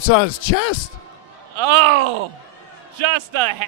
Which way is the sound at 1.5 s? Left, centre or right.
Right.